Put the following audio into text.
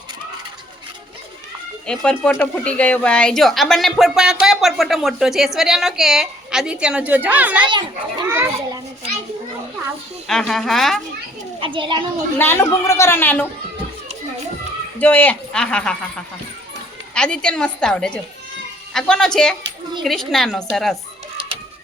એ પરપોટો ફૂટી ગયો ભાઈ. જો, આ બંને કયો પરપોટો મોટો છે, ઐશ્વર્યાનો કે આદિત્યનો? જોજો હમણાં. આ હા હા. નાનું ભૂંગળું કરો, નાનું. જો એ, આ હા હા હા હા હા, આદિત્યને મસ્ત આવડે. જો, આ કોનો છે? કૃષ્ણાનો. સરસ.